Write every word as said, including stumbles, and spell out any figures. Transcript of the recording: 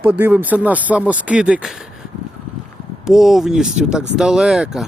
Подивимося наш самоскидик повністю, так здалека.